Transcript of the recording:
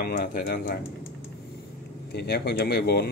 Là thời gian dài. Thì f0.14.